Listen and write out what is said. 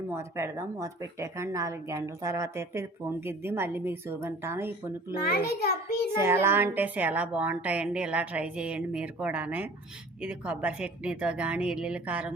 మూత పెడదాం. మూత పెట్టాక 4 గంటల తర్వాత అయితే ఇది పొంగిద్ది. మళ్ళీ మీకు చూపిస్తాను. ఈ పునుకులు చాలా అంటే చాలా బాగుంటాయండి. ఇలా ట్రై చేయండి మీరు కూడానే. ఇది కొబ్బరి చట్నీతో కానీ ఎల్లుల్లి కారం.